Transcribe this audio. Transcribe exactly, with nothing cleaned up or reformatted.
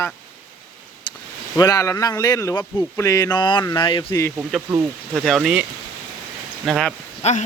เวลาเรานั่งเล่นหรือว่าผูกเปลนอนนะ FC ผมจะผูกแถวๆนี้ นะครับอ่ะ